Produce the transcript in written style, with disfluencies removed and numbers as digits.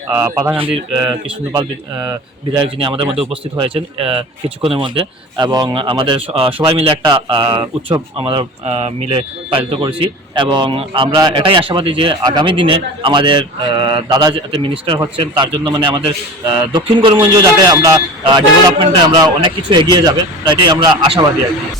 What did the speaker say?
পাথারকান্দির কৃষ্ণেন্দু পাল বিধায়ক যিনি আমাদের মধ্যে উপস্থিত হয়েছেন কিছুক্ষণের মধ্যে, এবং আমাদের সবাই মিলে একটা উৎসব আমরা মিলে পালিত করেছি। এবং আমরা এটাই আশাবাদী যে আগামী দিনে আমাদের দাদা যাতে মিনিস্টার হচ্ছেন, তার জন্য মানে আমাদের দক্ষিণ করিমগঞ্জ যাতে আমরা ডেভেলপমেন্টে আমরা অনেক কিছু এগিয়ে যাবে, তাইটাই আমরা আশাবাদী আর কি।